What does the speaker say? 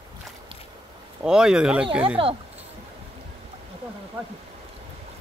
Oye, dijo la Kenny.